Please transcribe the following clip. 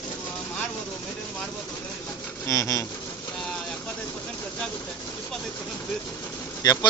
ಮಾಡ್ಬೋದು, ಮೇಂಟೈನ್ ಮಾಡ್ಬೋದು, ತೊಂದರೆ ಇಲ್ಲ. ಹ್ಞೂ ಹ್ಞೂ 75% ಖರ್ಚಾಗುತ್ತೆ, 25% ಉಳಿಯುತ್ತೆ. 70.